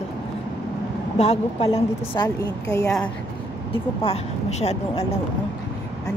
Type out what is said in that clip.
Bago pa lang dito sa Al Ain, kaya di ko pa masyadong alam ang